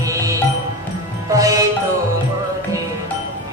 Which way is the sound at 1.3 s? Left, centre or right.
Centre.